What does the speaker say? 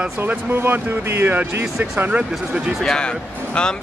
So let's move on to the G600. This is the G600. Yeah.